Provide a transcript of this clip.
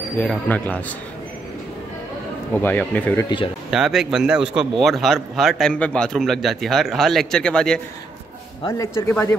ये रहा अपना क्लास। ओ भाई अपने फेवरेट टीचर। यहाँ पे एक बंदा है, उसको बहुत हर टाइम पे बाथरूम लग जाती है। हर लेक्चर के बाद ये।